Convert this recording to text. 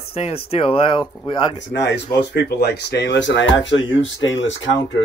Stainless steel. Well, it's nice. Most people like stainless, and I actually use stainless counters.